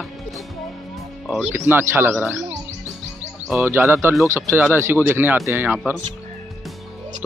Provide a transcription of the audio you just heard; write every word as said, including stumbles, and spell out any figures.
और कितना अच्छा लग रहा है। और ज़्यादातर लोग सबसे ज़्यादा इसी को देखने आते हैं यहाँ पर।